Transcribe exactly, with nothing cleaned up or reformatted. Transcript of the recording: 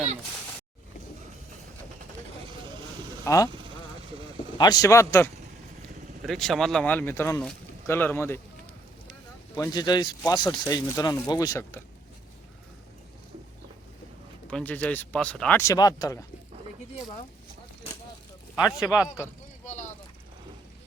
हा, आठशे बहात्तर. रिक्षामधला माल मित्रांनो, कलरमध्ये पंचेचाळीस पासष्ट साईज मित्रांनो, बघू शकता. पंचेचाळीस पासष्ट, आठशे बहात्तर का? किती आहे भाव? आठशे बहात्तर.